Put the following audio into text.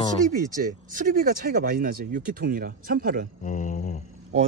수리비 있지? 수리비가 차이가 많이 나지. 6기통이랑 38은.